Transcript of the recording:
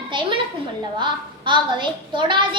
கைமணக்கும் அல்லவா? ஆகவே தொடாதே.